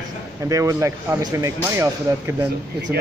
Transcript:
And they would like obviously make money off of that, because then it's an